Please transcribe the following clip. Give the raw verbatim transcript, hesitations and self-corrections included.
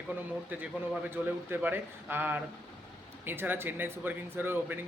কোনো মুহূর্তে যে কোনোভাবে জ্বলে উঠতে পারে। আর এছাড়া চেন্নাই সুপার কিংসেরও ওপেনিং।